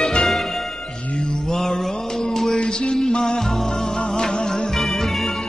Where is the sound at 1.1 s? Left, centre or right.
Left.